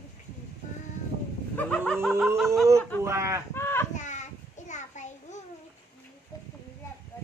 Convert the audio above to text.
ผีเป้า โอ้กลัว อีหลาไปนี่ผีก็ถือแล้วก็